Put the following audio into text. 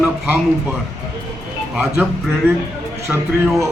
Farm ઉપર ભાજપ પ્રેરિત ક્ષત્રિયો.